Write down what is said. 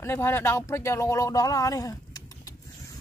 Anai pha anai đang prĕč lô lô đôla anai.